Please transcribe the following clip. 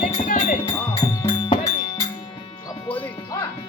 8 நாள். அப்போது.